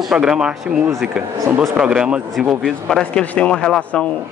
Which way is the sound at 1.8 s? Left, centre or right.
Centre.